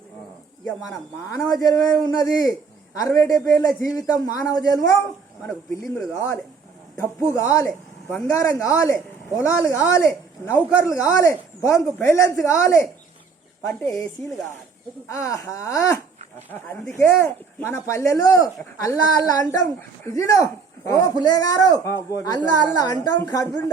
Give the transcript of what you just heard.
ఇక మన మానవ జన్మే ఉన్నది. 60-70 ఏళ్ళ జీవితం మానవ జన్మం. మనకు బిల్డింగులు కావాలి, డబ్బు కావాలి, బంగారం కావాలి, పొలాలు కావాలి, నౌకర్లు కావాలి, బంక్ బ్యాలెన్స్ కావాలి, అంటే ఏసీలు కావాలి. ఆహా, అందుకే మన పల్లెలు అల్లా అల్లా అంటాం. ఇదినో ఓ పులే గారు, అల్లా అల్లా అంటాం, కడుపు.